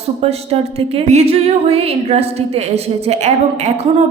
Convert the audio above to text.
Superstar থেকে বিজয়ী হয়ে ইন্ডাস্ট্রিতে এসেছে এবং এখনো।